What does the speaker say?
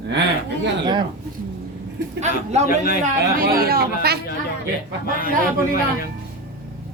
อย่างนั้นเลยเนาะ อ่ะเราไม่ลีลา ไม่ดีหรอกไป โอเคไป ไม่ลีลาไม่ลีลา